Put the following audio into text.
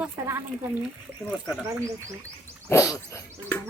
বস্তাটা আনুন কেমনি? কোন বস্তাটা? বারিন্দার। কোন বস্তা?